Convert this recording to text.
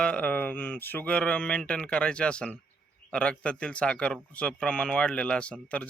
Sugar maintain करायची असेल, रक्तातील साखरचं प्रमाण वाढलेलं असेल तर.